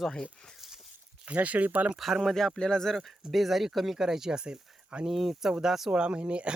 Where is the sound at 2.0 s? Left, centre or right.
Centre.